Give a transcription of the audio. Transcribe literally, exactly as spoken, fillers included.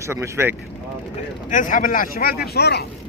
مش فاكر. اسحب اللي على الشمال دي بسرعة.